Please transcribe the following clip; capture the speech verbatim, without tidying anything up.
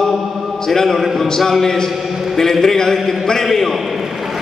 Serán los responsables de la entrega de este premio.